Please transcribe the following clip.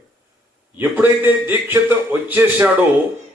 ఎప్పుడైతే దీక్షిత్ వచ్చేసాడో.